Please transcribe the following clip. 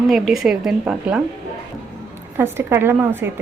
எப்படி செய்கிறதுன்னு பார்க்கலாம். ஃபஸ்ட்டு கடலை மாவு சேர்த்து.